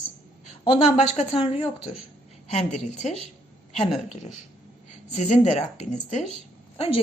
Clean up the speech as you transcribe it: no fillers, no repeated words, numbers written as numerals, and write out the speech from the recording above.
Ondan başka tanrı yoktur. Hem diriltir hem öldürür. Sizin de Rabbinizdir. Önce